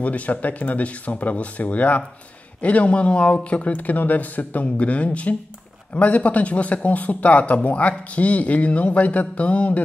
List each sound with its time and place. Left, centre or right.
0.0 s speech: left